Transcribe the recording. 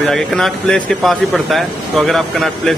जाके Connaught place के पास ही पड़ता है। तो अगर आप कनॉट प्लेस।